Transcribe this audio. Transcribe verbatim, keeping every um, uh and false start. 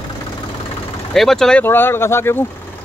एक बार चलाइए थोड़ा सा हल्का सा आगे को।